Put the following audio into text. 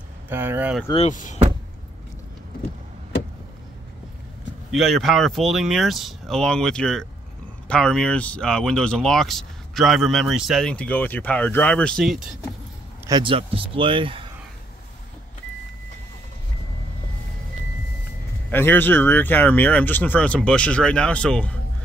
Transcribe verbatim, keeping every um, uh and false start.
Panoramic roof. You got your power folding mirrors along with your power mirrors, uh, windows and locks, driver memory setting to go with your power driver seat, heads up display. And here's your rear counter mirror. I'm just in front of some bushes right now, so